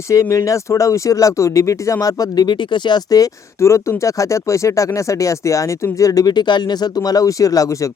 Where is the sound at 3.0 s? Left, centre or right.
Left.